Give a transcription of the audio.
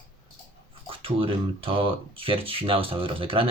w którym to ćwierćfinały zostały rozegrane.